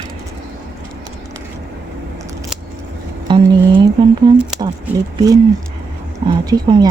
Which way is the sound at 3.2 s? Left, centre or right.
Centre.